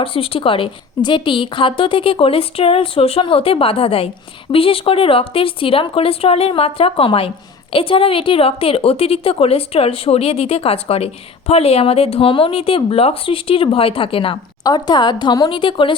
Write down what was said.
সৃষ্টি করে, যেটি খাদ্য থেকে কোলেস্টেরল শোষণ হতে বাধা দেয়, বিশেষ করে রক্তের সিরাম কোলেস্টেরলের মাত্রা কমায়। এছাড়াও এটি রক্তের অতিরিক্ত কোলেস্টেরল সরিয়ে দিতে কাজ করে, ফলে আমাদের ধমনীতে ব্লক সৃষ্টির ভয় থাকে না। অর্থাৎ ধমনীতে।